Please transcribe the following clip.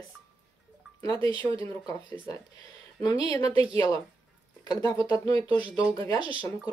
Надо еще один рукав вязать. Но мне надоело. Когда вот одно и то же долго вяжешь, оно,